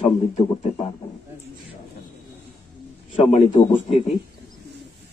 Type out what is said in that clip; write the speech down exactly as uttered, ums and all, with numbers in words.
সমৃদ্ধ করতে পারব। সম্মানিত উপস্থিতি।